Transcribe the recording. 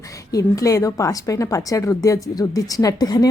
ఇంట్లో ఏదో పాసిపోయిన పచ్చడి రుద్దిచ్చినట్టుగానే.